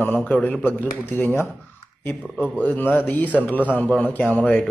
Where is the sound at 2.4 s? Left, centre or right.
Left.